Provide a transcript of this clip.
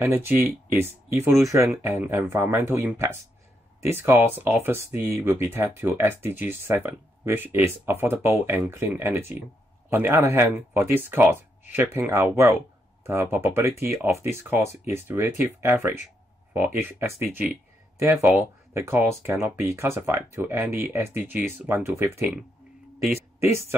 Energy, its evolution and environmental impacts. This cost obviously will be tagged to SDG 7, which is affordable and clean energy. On the other hand, for this cost, Shaping Our World, the probability of this cost is the relative average for each SDG. Therefore, the cost cannot be classified to any SDGs 1 to 15. This